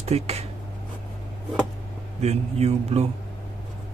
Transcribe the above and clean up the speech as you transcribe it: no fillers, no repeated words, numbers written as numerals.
Stick, then you blow.